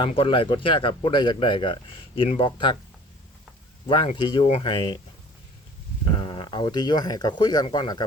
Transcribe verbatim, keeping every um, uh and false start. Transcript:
ามกดไลค์กดแชร์ครับผู้ใดอยากได้ก็ inbox ทัก ว่างที่อยู่ให้ อ่าเอาที่อยู่ให้ก็คุยกันก่อนนะครับ